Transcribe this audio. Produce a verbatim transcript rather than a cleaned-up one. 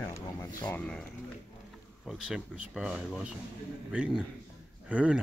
Hvor man sådan øh, for eksempel spørger, ikke også, hvilken høne.